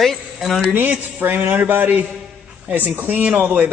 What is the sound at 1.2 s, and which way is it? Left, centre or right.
Speech, right.